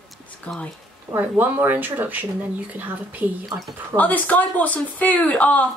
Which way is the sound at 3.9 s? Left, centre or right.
Left.